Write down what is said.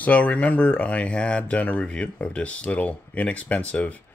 So remember, I had done a review of this little inexpensive